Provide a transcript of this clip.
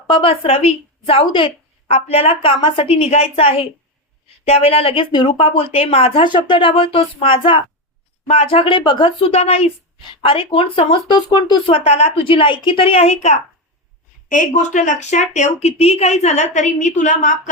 बस रवी, जाऊ देत, आपल्याला कामासाठी निघायचं आहे. त्यावेळेला लगेच निरूपा बोलते, माझा शब्द डावलतोस, माझ्याकडे बघत सुद्धा नाहीस. अरे कोण समजतोस कोण तू स्वतःला? तुझी लायकी तरी आहे का? एक गोष्ट लक्षात ठेव, कितीही काही झालं तरी मी तुला माफ.